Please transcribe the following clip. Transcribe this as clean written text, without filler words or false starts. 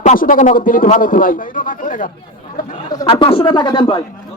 500 টাকা নগদ দিলে তো ভালো হতো ভাই। আর 500 টাকা দেন ভাই।